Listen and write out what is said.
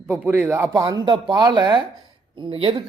இப்போ புரியுது. அப்போ அந்த பாலை எதுக்கு?